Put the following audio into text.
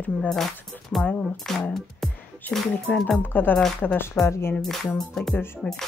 Bildirimleri açık tutmayı unutmayın. Şimdilik benden bu kadar arkadaşlar. Yeni videomuzda görüşmek üzere.